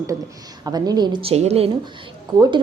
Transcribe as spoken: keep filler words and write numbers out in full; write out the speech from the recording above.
ఉంటుంది. అవన్నీ నేను చేయలేను. కోటి.